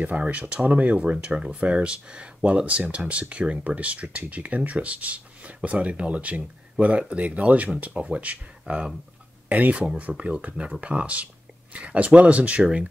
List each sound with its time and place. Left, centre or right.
0.0 s speech: right